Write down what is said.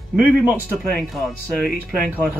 Movie monster playing cards. So each playing card has